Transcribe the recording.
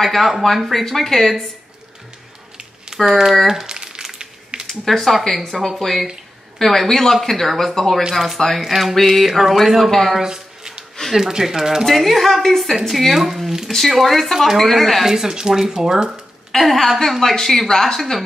I got one for each of my kids for their stocking, so hopefully. Anyway, we love Kinder was the whole reason I was saying, and we are always looking. Bars in particular. Didn't you have these sent to you? Mm-hmm. She ordered some off the internet. I ordered a case of 24. And had them, like, she rationed them.